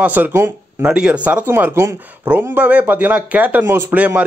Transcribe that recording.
மாஸ்டருக்கும் நடிகர் சரத்குமாருக்கும் ரொம்பவே பார்த்தீங்கன்னா gate and mouse play மாதிரி.